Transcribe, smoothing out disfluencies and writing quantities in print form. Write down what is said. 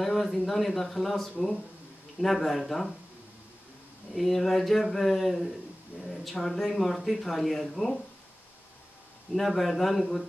Wa zîndanê de xilas bû, neberda. Receb 14 Martê taliyet bû. Neberdan got.